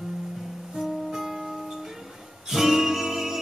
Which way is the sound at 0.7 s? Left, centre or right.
Centre.